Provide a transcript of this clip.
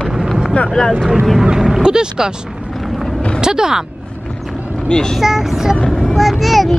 No, l'altro dietro. Ku do shkosh? Që do ham? Mish.